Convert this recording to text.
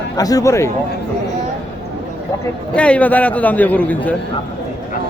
80-র উপরে। এই বাজারে এত দাম দিয়ে গরু কিনছে।